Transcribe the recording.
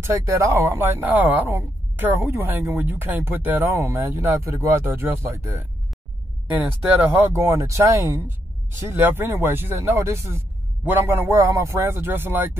Take that off. I'm like, no, I don't care who you hanging with. You can't put that on, man. You're not fit to go out there dressed like that. And instead of her going to change, she left anyway. She said, no, this is what I'm going to wear. All my friends are dressing like